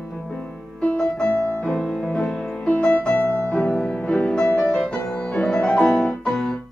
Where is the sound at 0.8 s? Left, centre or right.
Centre.